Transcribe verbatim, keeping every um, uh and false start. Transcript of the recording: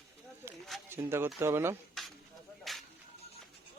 চিন্তা করতে হবে না।